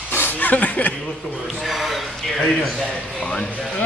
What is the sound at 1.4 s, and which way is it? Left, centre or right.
Speech, centre.